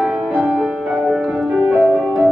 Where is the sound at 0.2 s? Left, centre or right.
Centre.